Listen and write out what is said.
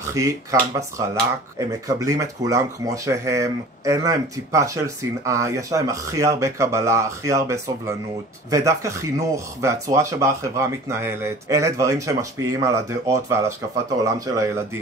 הכי קנבס חלק, הם מקבלים את כולם כמו שהם, אין להם טיפה של שנאה, יש להם הכי הרבה קבלה, הכי הרבה סובלנות, ודווקא חינוך והצורה שבה החברה מתנהלת, אלה דברים שמשפיעים על הדעות ועל השקפת העולם של הילדים.